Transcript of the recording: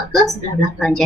Ke sebelah belakang.